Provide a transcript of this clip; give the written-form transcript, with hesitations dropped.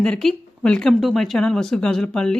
అందరికీ welcome to my channel Vasu Gajulapalli.